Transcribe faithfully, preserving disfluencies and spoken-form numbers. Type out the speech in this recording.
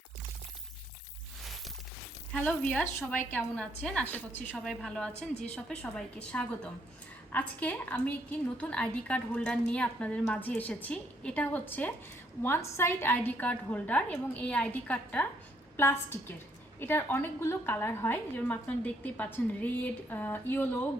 Hello viewers, সবাই কেমন আছেন? আশা করছি সবাই ভালো আছেন। যে শপে সবাইকে স্বাগতম। আজকে আমি একটি নতুন ID card holder নিয়ে আপনাদের মাঝে এসেছি। এটা হচ্ছে one side I D card holder এবং এই আইডি কার্ডটা প্লাস্টিকের। এটার অনেকগুলো কালার হয়, যেমন আপনারা দেখতেই পাচ্ছেন রেড, ইয়েলো।